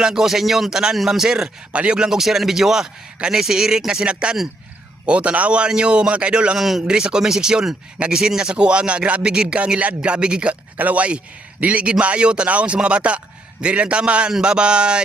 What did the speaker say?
Lang ko sa inyong tanan, ma'am sir. Palihog lang kog share ang video ha. Kani si Eric nga sinaktan. O tanawa ninyo, mga kaidol, ang diri sa comment section nga gisin niya sa kuha nga grabe gid ka ngilad, grabe gid ka kalaway. Dili gid maayo tanawon sa mga bata. Diri lang taman. Bye bye.